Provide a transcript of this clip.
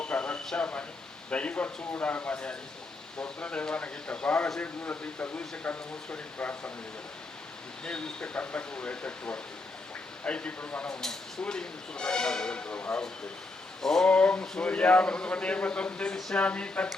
Rakshamani దైవ చూడమని అని తొందరలు ఏమైనా ఇట్లా బాగా సేపు చూడద్దు. ఇట్లా చూసి కళ్ళు మూసుకొని ప్రార్థన చేయాలి. ఇట్నే చూస్తే కళ్ళకు ఎఫెక్ట్ పడుతుంది. అయితే ఇప్పుడు మనం సూర్యుని కృతజ్ఞత వెళ్తాం. ఓం సూర్యామృతదేవతం తెలిసామి. తత్.